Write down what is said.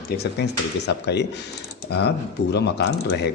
देख सकते हैं इस तरीके से आपका ये पूरा मकान रहेगा।